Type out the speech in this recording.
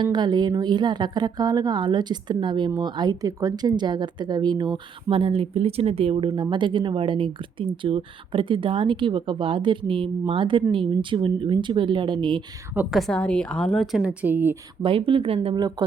లేను, ఇలా రకరకాలుగా ఆలోచిస్తున్నావేమో. అయితే కొంచెం జాగ్రత్తగా విను. మనల్ని పిలిచిన దేవుడు నమ్మదగిన వాడని గుర్తించు. ప్రతిదానికి ఒక మాదిరిని ఉంచి వెళ్ళాడని ఒక్కసారి ఆలోచన చెయ్యి. బైబిల్ గ్రంథంలో.